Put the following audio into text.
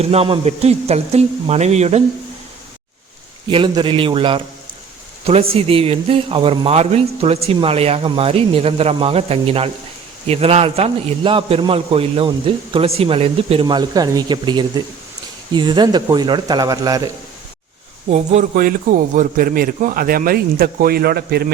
திருநாமம் பெற்று இத்தலத்தில் மனைவியுடன் எழுந்தருளியுள்ளார். துளசி தேவி அவர் மார்பில் துளசி மாலையாக மாறி நிரந்தரமாக தங்கினாள். இதனால் தான் எல்லா பெருமாள் கோயிலும் துளசி மாலை பெருமாளுக்கு அணிவிக்கப்படுகிறது. இதுதான் இந்த கோயிலோட தல வரலாறு. ஒவ்வொரு கோயிலுக்கும் ஒவ்வொரு பெருமை இருக்கும். அதே மாதிரி இந்த கோயிலோட பெருமை.